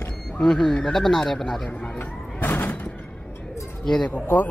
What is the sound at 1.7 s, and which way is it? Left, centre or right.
Speech, centre.